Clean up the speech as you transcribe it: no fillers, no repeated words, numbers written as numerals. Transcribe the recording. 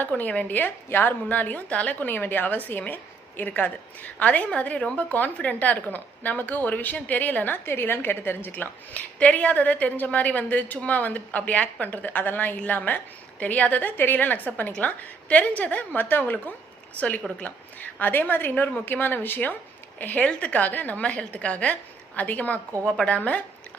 குனிய வேண்டிய, யார் முன்னாலேயும் தலை குனிய வேண்டிய அவசியமே இருக்காது. அதே மாதிரி ரொம்ப கான்ஃபிடெண்ட்டாக இருக்கணும். நமக்கு ஒரு விஷயம் தெரியலைன்னா தெரியலன்னு கேட்டு தெரிஞ்சுக்கலாம். தெரியாததை தெரிஞ்ச மாதிரி வந்து சும்மா வந்து அப்படி ஆக்ட் பண்ணுறது அதெல்லாம் இல்லாமல் தெரியாததை தெரியலன்னு அக்செப்ட் பண்ணிக்கலாம். தெரிஞ்சதை மற்றவங்களுக்கும் சொல்லிக் கொடுக்கலாம். அதே மாதிரி இன்னொரு முக்கியமான விஷயம், ஹெல்த்துக்காக, நம்ம ஹெல்த்துக்காக அதிகமாக கோவப்படாமல்.